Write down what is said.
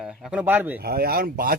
এখনো বাড়বে। হ্যাঁ, এখন।